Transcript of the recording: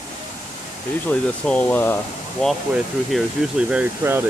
Usually this whole walkway through here is usually very crowded.